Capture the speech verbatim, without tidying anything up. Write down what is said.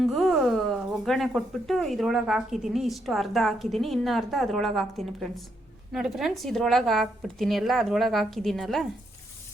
ಒಗ್ಗರಣೆ ಕೊಟ್ಬಿಟ್ಟು ಇದ್ರೊಳಗೆ ಹಾಕಿದ್ದೀನಿ. ಇಷ್ಟು ಅರ್ಧ ಹಾಕಿದ್ದೀನಿ, ಇನ್ನು ಅರ್ಧ ಅದ್ರೊಳಗೆ ಹಾಕ್ತೀನಿ ಫ್ರೆಂಡ್ಸ್. ನೋಡಿ ಫ್ರೆಂಡ್ಸ್, ಇದ್ರೊಳಗೆ ಹಾಕ್ಬಿಡ್ತೀನಿ ಎಲ್ಲ. ಅದ್ರೊಳಗೆ ಹಾಕಿದ್ದೀನಲ್ಲ.